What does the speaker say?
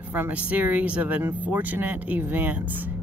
From a series of unfortunate events.